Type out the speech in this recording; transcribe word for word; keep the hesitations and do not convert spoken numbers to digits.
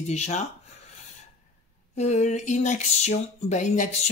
Déjà. Euh, inaction, ben inaction.